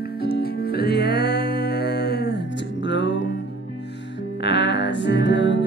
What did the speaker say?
For the afterglow, as they look.